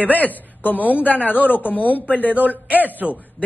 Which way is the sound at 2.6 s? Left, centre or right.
Right.